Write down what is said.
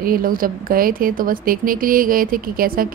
ये लोग जब गए थे तो बस देखने के लिए गए थे कि कैसा।